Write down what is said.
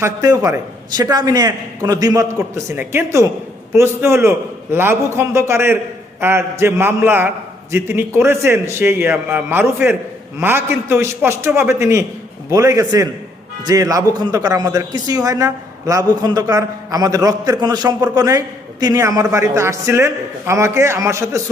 থাকতেও পারে, সেটা আমি নিয়ে কোনো দ্বিমত করতেছি না। কিন্তু প্রশ্ন হলো, লাবু খন্দকারের যে মামলা যে তিনি করেছেন, সেই মারুফের মা কিন্তু স্পষ্টভাবে তিনি বলে গেছেন যে লাবু খন্দকার আমাদের কিছুই হয় না, লাবু খন্দকার আমাদের রক্তের কোনো সম্পর্ক নেই, তিনি আমার বাড়িতে আসছিলেন, আমার সাথে।